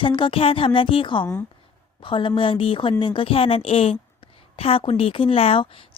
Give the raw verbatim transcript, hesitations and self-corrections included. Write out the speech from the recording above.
ฉันก็แค่ทำหน้าที่ของ พลเมืองดีคนหนึ่งก็แค่นั้นเอง ถ้าคุณดีขึ้นแล้ว